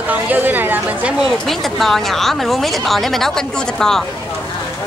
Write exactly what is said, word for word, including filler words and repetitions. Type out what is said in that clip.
Còn dư cái này là mình sẽ mua một miếng thịt bò nhỏ, mình mua miếng thịt bò để mình nấu canh chua thịt bò.